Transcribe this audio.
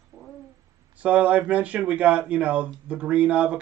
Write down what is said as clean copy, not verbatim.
So I've mentioned we got, you know, the green avocado.